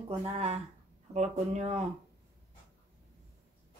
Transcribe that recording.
Kơ na, hoặc là kơ ñu.